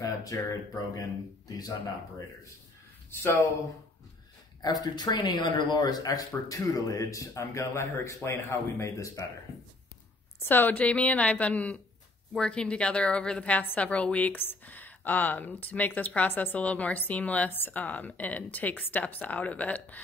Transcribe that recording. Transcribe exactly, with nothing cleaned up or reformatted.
Fab, Jared, Brogan, the Zünd operators. So after training under Laura's expert tutelage, I'm gonna let her explain how we made this better. So Jamie and I have been working together over the past several weeks um, to make this process a little more seamless um, and take steps out of it.